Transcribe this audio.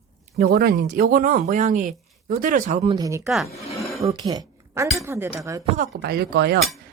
요거는 모양이 요대로 잡으면 되니까 이렇게 반듯한 데다가 펴갖고 말릴 거예요.